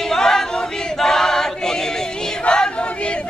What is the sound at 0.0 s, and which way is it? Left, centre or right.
Choir, centre.